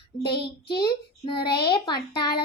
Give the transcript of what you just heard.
ഡെയ്ക്കിൽ നിറയെ പട്ടാള.